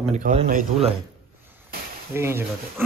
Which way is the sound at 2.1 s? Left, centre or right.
Centre.